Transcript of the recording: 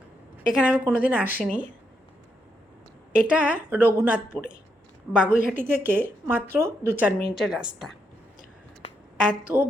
এখানে আমি কোনোদিন আসিনি। এটা রঘুনাথপুরে, বাগুইহাটি থেকে মাত্র 2-4 মিনিটের রাস্তা। এত।